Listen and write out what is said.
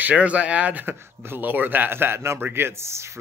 Shares I add, the lower that number gets.